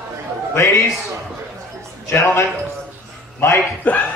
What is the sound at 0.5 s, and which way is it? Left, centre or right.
Speech, left.